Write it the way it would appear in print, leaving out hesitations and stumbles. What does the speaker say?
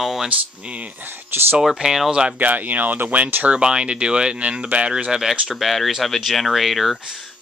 And just solar panels. I've got, you know, the wind turbine to do it, and then the batteries. I have extra batteries. I have a generator.